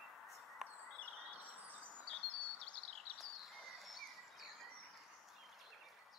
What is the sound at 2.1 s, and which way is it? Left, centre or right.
Bird vocalization, centre.